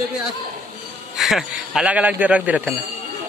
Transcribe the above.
अलग अलग दे रख दे रहे थे ना।